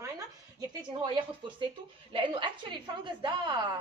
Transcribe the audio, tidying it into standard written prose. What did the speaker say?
يبتدي ان هو ياخد فرصته، لأنه actually ال fungus ده.